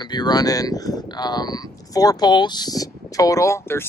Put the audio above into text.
Gonna be running 4 posts total. They're